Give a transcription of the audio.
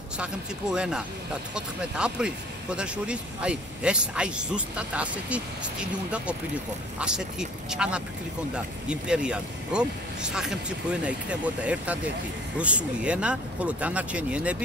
სახელმწიფო ენა და 14 აპრილს სხვათა შორის აი ეს აი ზუსტად ასეთი სტილი უნდა ყოფილიყო, ასეთი ჩანაფიქრი ქონდა იმპერიას, რომ სახელმწიფო ენა იქნებოდა ერთადერთი რუსული ენა, ხოლო დანარჩენი ენები.